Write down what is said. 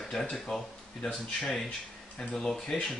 Identical, it doesn't change, and the location of